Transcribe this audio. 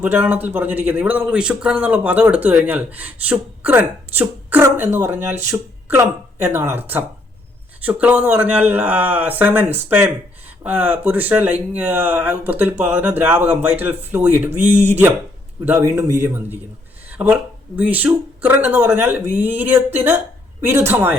പുരാണത്തിൽ പറഞ്ഞിരിക്കുന്നത്. ഇവിടെ നമുക്ക് വിശുക്രൻ എന്നുള്ള പദം എടുത്തു കഴിഞ്ഞാൽ ശുക്രൻ, ശുക്രം എന്ന് പറഞ്ഞാൽ ശുക്ലം എന്നാണ് അർത്ഥം. ശുക്ലം എന്ന് പറഞ്ഞാൽ സെമൻ, സ്പേം, പുരുഷ പ്രത്യുൽപാദന ദ്രാവകം, വൈറ്റൽ ഫ്ലൂയിഡ്, വീര്യം. ഇതാ വീണ്ടും വീര്യം വന്നിരിക്കുന്നു. അപ്പോൾ വിശുക്രൻ എന്ന് പറഞ്ഞാൽ വീര്യത്തിന് വിരുദ്ധമായ.